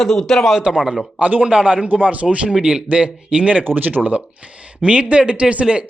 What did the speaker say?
അത് ഉത്തരവാദിത്തമാണല്ലോ. അതുകൊണ്ടാണ് അരുൺകുമാർ സോഷ്യൽ മീഡിയയിൽ ഇങ്ങനെ കുറിച്ചിട്ടുള്ളത്. Meet the എഡിറ്റേഴ്സിലെ